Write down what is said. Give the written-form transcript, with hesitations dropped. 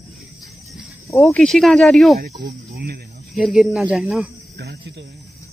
ओ किशी कहाँ जा रही हो? अरे खूब घूमने देना। फिर गिर ना जाए ना। घास ही तो है।